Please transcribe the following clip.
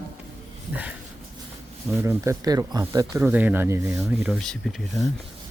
네. 오늘은 빼빼로데이는 아니네요. 1월 11일은.